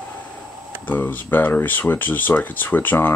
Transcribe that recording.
Those battery switches so I could switch on.